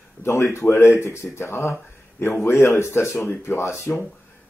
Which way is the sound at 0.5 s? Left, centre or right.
Left.